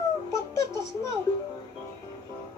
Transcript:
But that is no.